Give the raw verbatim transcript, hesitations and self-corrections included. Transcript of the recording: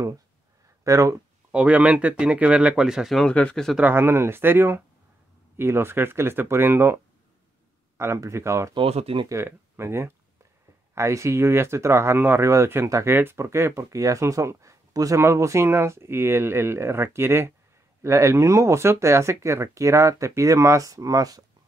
Pero obviamente tiene que ver la ecualización, los hertz que estoy trabajando en el estéreo y los hertz que le estoy poniendo al amplificador. Todo eso tiene que ver, ¿me entiendes? Ahí sí yo ya estoy trabajando arriba de ochenta hertz. ¿Por qué? Porque ya es un son, puse más bocinas y el, el requiere, la, el mismo voceo te hace que requiera, te pide más, más.